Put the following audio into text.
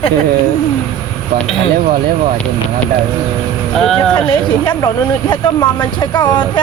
Còn lế vò lế vò thì mà nó đỡ. Chứ khăn đấy chỉ hiếm đồ nữa, nữa tôi mà mình chơi có.